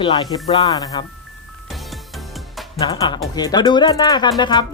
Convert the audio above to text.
เป็นลาย Kevlar นะครับ นะอ่ะโอเคมาดูด้านหน้ากันนะครับ